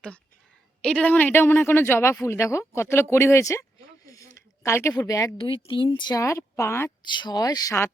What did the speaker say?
তো এইটা দেখো না, এটাও মনে হয় কোনো জবা ফুল। দেখো কতগুলো কড়ি হয়েছে, কালকে ফুটবে। 1 2 3 4 5 6 7।